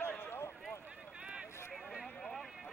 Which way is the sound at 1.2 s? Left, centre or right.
Right.